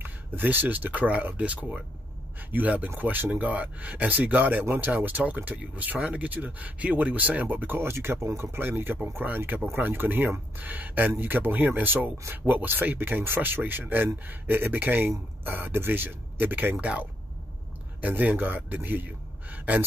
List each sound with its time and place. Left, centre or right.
0.0 s speech: right
18.0 s a man's voice: right